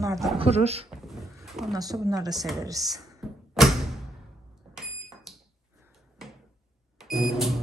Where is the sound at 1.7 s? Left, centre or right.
Centre.